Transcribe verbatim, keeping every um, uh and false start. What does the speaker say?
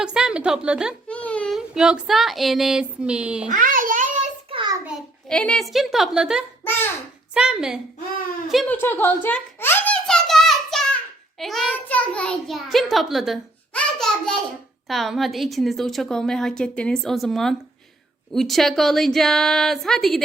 Sen mi topladın? Hı. Yoksa Enes mi? Hayır, Enes kaybetti. Enes kim topladı? Ben. Sen mi? Hı. Kim uçak olacak? Ben uçak olacağım. Enes. Ben uçak olacağım. Kim topladı? Ben topladım. Tamam, hadi ikiniz de uçak olmayı hak ettiniz. O zaman uçak olacağız. Hadi gidelim.